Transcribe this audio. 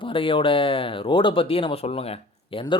வால்பாறையோட ரோடை பற்றியே நம்ம சொல்லணுங்க. எந்த